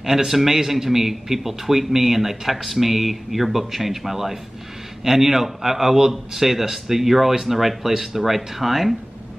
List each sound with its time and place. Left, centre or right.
0.0 s a man's voice: centre